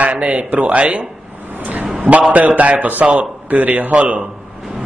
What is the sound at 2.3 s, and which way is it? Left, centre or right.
A man's voice, right.